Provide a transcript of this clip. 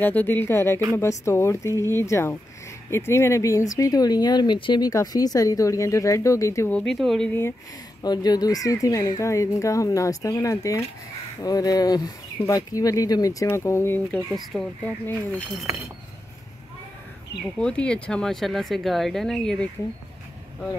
तो दिल कर रहा है कि मैं बस तोड़ती ही जाऊँ। इतनी मैंने बीन्स भी तोड़ी हैं और मिर्चें भी काफ़ी सारी तोड़ी हैं। जो रेड हो गई थी वो भी तोड़ी दी हैं और जो दूसरी थी मैंने कहा इनका हम नाश्ता बनाते हैं और बाकी वाली जो मिर्चें मैं कहूँगी इनको तो स्टोर कर लें। ये देखें, बहुत ही अच्छा माशाल्लाह से गार्डन है, ये देखें। और।